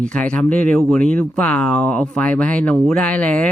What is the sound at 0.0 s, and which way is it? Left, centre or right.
Speech, centre.